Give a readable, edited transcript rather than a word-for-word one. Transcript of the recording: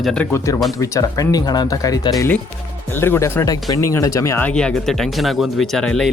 ಜನರಿಗೆ ಗೊತ್ತಿರುವಂಥ ವಿಚಾರ. ಪೆಂಡಿಂಗ್ ಹಣ ಅಂತ ಕರೀತಾರೆ ಇಲ್ಲಿ. ಎಲ್ರಿಗೂ ಡೆಫಿನೆಟ್ ಆಗಿ ಪೆಂಡಿಂಗ್ ಹಣ ಜಮೆ ಆಗಿ ಆಗುತ್ತೆ, ಟೆನ್ಷನ್ ಆಗುವಂಥ ವಿಚಾರ ಇಲ್ಲ.